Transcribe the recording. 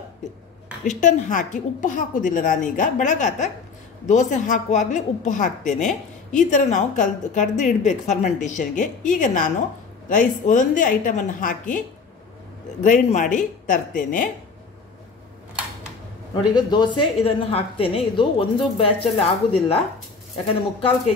ಇಷ್ಟನ್ನು ಹಾಕಿ ಉಪ್ಪು ಹಾಕೋದಿಲ್ಲ ನಾನೀಗ, ಬೆಳಗಾತ ದೋಸೆ ಹಾಕುವಾಗಲೇ ಉಪ್ಪು ಹಾಕ್ತೇನೆ. ಈ ಥರ ನಾವು ಕಡ್ದು ಇಡಬೇಕು ಫರ್ಮೆಂಟೇಷನ್ಗೆ. ಈಗ ನಾನು ರೈಸ್ ಒಂದೊಂದೇ ಐಟಮನ್ನು ಹಾಕಿ ಗ್ರೈಂಡ್ ಮಾಡಿ ತರ್ತೇನೆ. ನೋಡಿ, ಈಗ ದೋಸೆ ಇದನ್ನು ಹಾಕ್ತೇನೆ. ಇದು ಒಂದು ಬ್ಯಾಚಲ್ಲಿ ಆಗೋದಿಲ್ಲ, ಯಾಕಂದರೆ 3/4 kg.